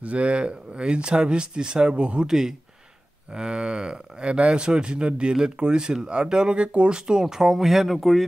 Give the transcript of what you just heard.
যে in service teacher বহুতেই NIOSৰ অধীনত DElEd কৰিছিল আৰু তেওঁলোকে কোৰ্চটো 18 মহীয়া নকৰি।